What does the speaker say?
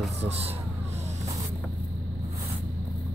This.